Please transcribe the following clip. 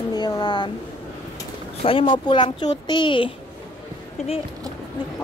9. Soalnya mau pulang cuti. Jadi.